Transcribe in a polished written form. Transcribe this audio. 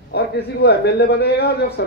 और किसी को एमएलए बनेगा। जब।